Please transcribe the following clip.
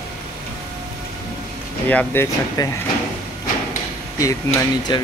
ये आप देख सकते हैं कि इतना नीचे।